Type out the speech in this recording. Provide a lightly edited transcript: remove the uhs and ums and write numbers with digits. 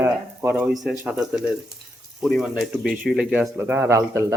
করা হয়েছে, সাদা তেলের পরিমাণটা একটু বেশি লেগে আসলো আর লাল তেলটা।